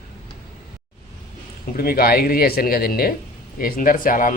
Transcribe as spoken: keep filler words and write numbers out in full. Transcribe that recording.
ఇప్పుడు మీకు oil grease వేసాను కదండి. వేసిన తర్వాత చాలా.